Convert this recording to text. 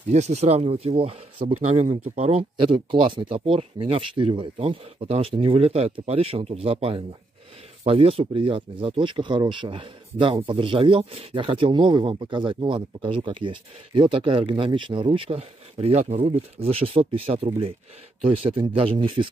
Если сравнивать его с обыкновенным топором, это классный топор, меня вштыривает он, потому что не вылетает топорище, он тут запаяно. По весу приятный, заточка хорошая. Да, он подржавел. Я хотел новый вам показать. Ну ладно, покажу как есть. И вот такая эргономичная ручка. Приятно рубит за 650 рублей. То есть это даже не